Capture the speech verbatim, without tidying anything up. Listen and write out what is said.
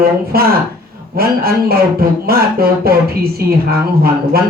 งฟ้า วันอันเมาถูกมาโตโปพีซีหางหอนวัน